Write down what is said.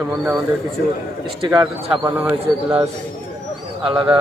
সম্বন্ধে আমাদের কিছু স্টিকার ছাপানো হয়েছে, প্লাস আলাদা।